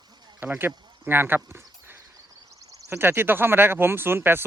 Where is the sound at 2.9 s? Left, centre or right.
Right.